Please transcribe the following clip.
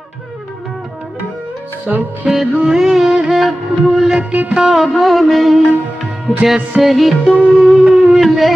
सूखे हुए हैं फूल किताबों में, जैसे ही तुम मिले।